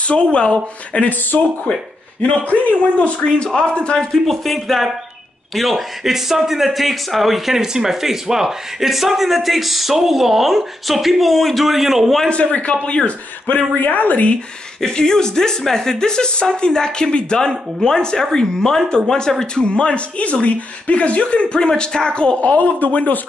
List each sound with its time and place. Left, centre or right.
0.0 s speech: left
0.9 s a man's voice: left
3.4 s speech: centre
4.1 s speech: centre
12.3 s a man's voice: left
13.8 s a man's voice: left
14.8 s speech: centre
22.4 s a man's voice: left